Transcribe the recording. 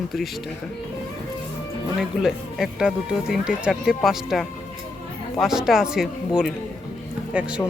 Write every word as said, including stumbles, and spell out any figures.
উনত্রিশ টাকা। অনেকগুলো, একটা, দুটো, তিনটে, চারটে, পাঁচটা, পাঁচটা আছে বোল একশো।